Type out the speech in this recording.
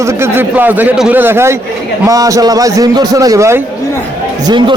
KG plus. দেখে একটু ঘুরে দেখাই। মাশাআল্লাহ ভাই, জিম করছে নাকি ভাই? জিম।